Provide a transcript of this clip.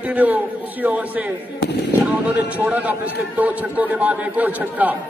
Continue उसी over से जहां उन्होंने छोड़ा था पिछले दो छक्कों के बाद एक और छक्का।